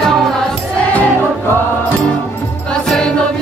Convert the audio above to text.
Enlacé nos corps, passer nos vies.